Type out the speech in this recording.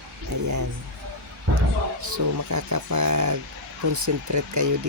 Ayan. So, makakapag-concentrate kayo.